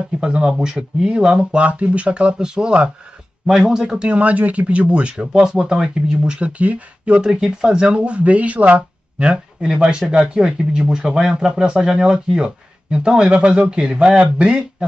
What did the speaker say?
Aqui fazendo uma busca aqui, lá no quarto e buscar aquela pessoa lá. Mas vamos dizer que eu tenho mais de uma equipe de busca. Eu posso botar uma equipe de busca aqui e outra equipe fazendo o vez lá, né? Ele vai chegar aqui, ó, a equipe de busca vai entrar por essa janela aqui, ó. Então ele vai fazer o quê? Ele vai abrir.